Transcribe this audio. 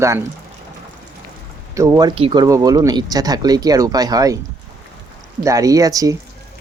গান। তবু আর কী করবো বলুন, ইচ্ছা থাকলেই কি আর উপায় হয়? দাঁড়িয়ে আছি।